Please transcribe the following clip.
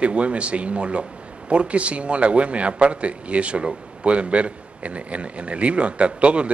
Güemes se inmoló. ¿Por qué se inmola Güemes aparte? Y eso lo pueden ver en el libro, está todo el